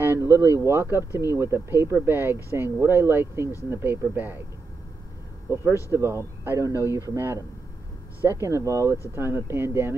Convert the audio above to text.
And literally walk up to me with a paper bag saying, would I like things in the paper bag? Well, first of all, I don't know you from Adam. Second of all, it's a time of pandemic.